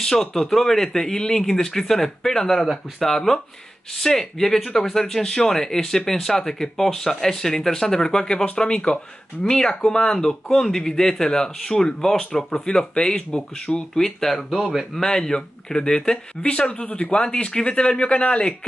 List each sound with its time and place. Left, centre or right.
0.0 s speech: centre
14.5 s speech: centre
15.0 s speech: centre